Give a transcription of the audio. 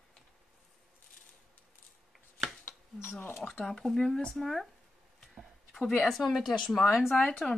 So, auch da probieren wir es mal. Ich probiere erstmal mit der schmalen Seite und